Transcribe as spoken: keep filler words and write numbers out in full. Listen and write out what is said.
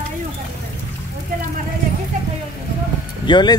Porque la amarré de aquí se cayó de un solo. Yo le